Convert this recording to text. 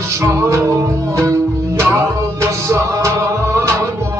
Yar.